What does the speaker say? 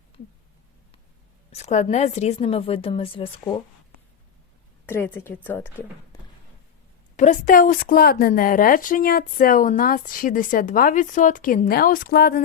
Складне з різними видами зв'язку 30%. Просте ускладнене речення – це у нас 62%, неускладнене.